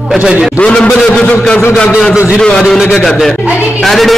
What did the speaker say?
अच्छा जी, दो नंबर एक दूसरे को कैंसिल कर दें, आंसर 0 आ जाए, उन्हें क्या कहते हैं? एडिटिव।